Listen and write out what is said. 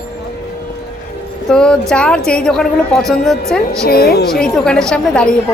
তো যার যেই দোকানগুলো পছন্দ হচ্ছে সে সেই দোকানের সামনে দাঁড়িয়ে পড়ছে।